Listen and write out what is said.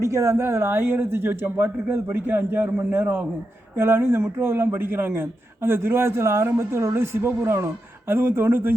படிக்கிறதா இருந்தால் அதில் 1000 சொச்சம் பாட்டு இருக்குது. அது படிக்க 5-6 மணி நேரம் ஆகும். எல்லாரும் இந்த முற்றோதெல்லாம் படிக்கிறாங்க. அந்த திருவாசகத்தில் ஆரம்பத்தில் உள்ள சிவபுராணம், அதுவும் 95.